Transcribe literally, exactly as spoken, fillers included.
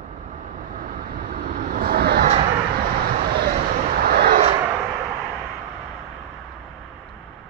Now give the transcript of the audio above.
(no speech)